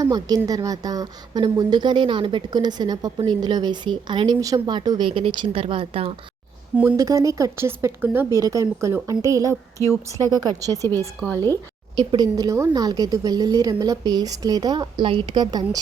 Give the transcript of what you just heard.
మగ్గిన తర్వాత మనం ముందుగానే నానబెట్టుకున్న శనగపప్పును ఇందులో వేసి అర నిమిషం పాటు వేగనిచ్చిన తర్వాత ముందుగానే కట్ చేసి పెట్టుకున్న బీరకాయ ముక్కలు, అంటే ఇలా క్యూబ్స్ లాగా కట్ చేసి వేసుకోవాలి. ఇప్పుడు ఇందులో 4-5 వెల్లుల్లి రెమ్మల పేస్ట్ లేదా లైట్గా దంచి.